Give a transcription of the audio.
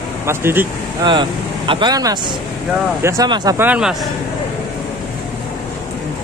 Mas Didik, abangan Mas. Ya. Biasa Mas, abangan Mas.